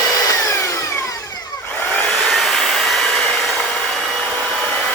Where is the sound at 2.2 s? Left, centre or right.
Centre.